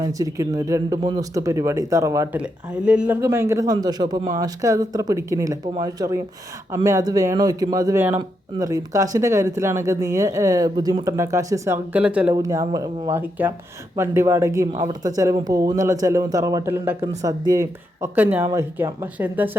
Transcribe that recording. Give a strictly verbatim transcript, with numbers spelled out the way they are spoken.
തീരുമാനിച്ചിരിക്കുന്നു. രണ്ട് മൂന്ന് ദിവസത്തെ പരിപാടി തറവാട്ടിൽ. അതിലെല്ലാവർക്കും ഭയങ്കര സന്തോഷം. അപ്പോൾ മാഷ്ക്ക് അതത്ര പിടിക്കണില്ല. അപ്പോൾ മാഷ് പറയും, അമ്മ അത് വേണോ ചോദിക്കുമ്പോൾ അത് വേണം എന്നറിയും. കാശിന്റെ കാര്യത്തിലാണെങ്കിൽ നീ ബുദ്ധിമുട്ടണ്ട, കാശ് സകല ചിലവും ഞാൻ വഹിക്കാം, വണ്ടി വാടകയും അവിടുത്തെ ചിലവും പോകുന്നുള്ള ചിലവും തറവാട്ടിലുണ്ടാക്കുന്ന സദ്യയും ഒക്കെ ഞാൻ വഹിക്കാം. പക്ഷേ എന്താ.